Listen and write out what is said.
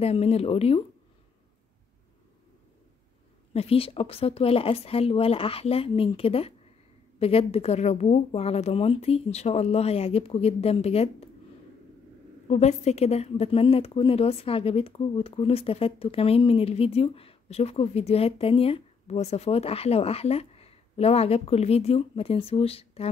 من الاوريو. مفيش أبسط ولا أسهل ولا أحلى من كده بجد، جربوه وعلى ضمانتي ان شاء الله هيعجبكم جدا بجد. وبس كده، بتمنى تكون الوصفة عجبتكم وتكونوا استفدتوا كمان من الفيديو، وأشوفكم في فيديوهات تانية بوصفات أحلى وأحلى. ولو عجبكم الفيديو ما تنسوش.